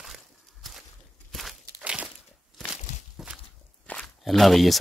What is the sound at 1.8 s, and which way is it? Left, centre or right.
Crumpling, centre.